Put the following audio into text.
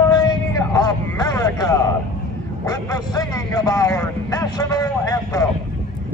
America with the singing of our national anthem.